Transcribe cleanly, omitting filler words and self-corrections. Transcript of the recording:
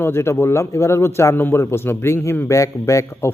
যেটা বললাম। এবার আসবো 4 নম্বরের প্রশ্ন, bring him back, back.